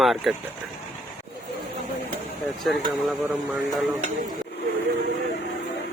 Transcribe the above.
Market హెచ్చరిక అమలాపురం మండలం.